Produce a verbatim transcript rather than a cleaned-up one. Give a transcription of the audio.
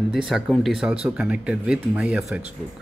This account is also connected with Myfxbook.